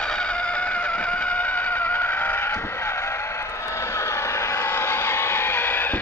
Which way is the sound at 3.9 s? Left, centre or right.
Left.